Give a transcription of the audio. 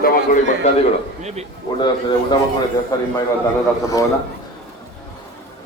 ಊಟ ಮಾಡ್ಕೊಳ್ಳಿ ಭಕ್ತಾದಿಗಳು. ಊಟ ಮಾಡ್ಕೊಳ್ಳಿ. ದೇವಸ್ಥಾನ ಹಿಂಭಾಗ ಇರುವಂಥ ಅನ್ನದಾಸ ಭವನ.